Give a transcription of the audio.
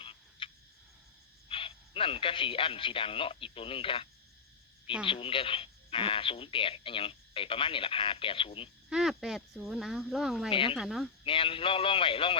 นั่นก็สีอันสีดังเนาะ อีกตัวหนึ่งก็ติดศูนย์ก็ 508 อะหยังไปประมาณนี้ล่ะ 580 580 เอาลองไว้เนาะค่ะเนาะ แม่น ลองไว้ ลองไว